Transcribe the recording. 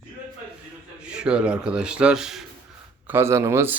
Şöyle arkadaşlar, kazanımız.